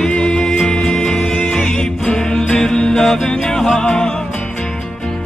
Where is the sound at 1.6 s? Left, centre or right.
Left.